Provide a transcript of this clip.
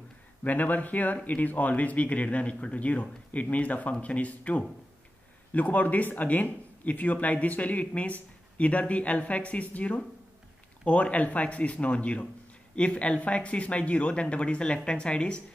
Whenever here it is always be greater than equal to 0. It means the function is 2. Look about this again. If you apply this value, it means either the alpha x is 0 or alpha x is non-zero. If alpha x is my 0, then what is the left hand side is?